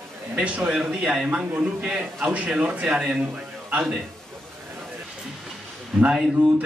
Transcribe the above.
Beso erdia emango nuke hauxe lortzearen alde. Nahi dut.